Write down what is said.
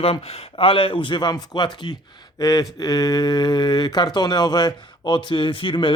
Ale używam wkładki kartonowe od firmy.